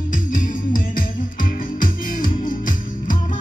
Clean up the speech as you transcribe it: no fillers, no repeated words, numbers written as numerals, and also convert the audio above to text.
Whenever I think of you, Mama.